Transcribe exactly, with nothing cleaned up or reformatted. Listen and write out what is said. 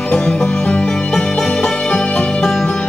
(no speech)